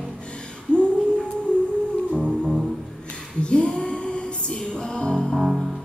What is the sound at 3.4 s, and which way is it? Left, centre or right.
Music, left.